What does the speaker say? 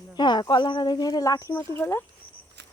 হ্যাঁ, কলা গাছ লাঠি মাটি হলে।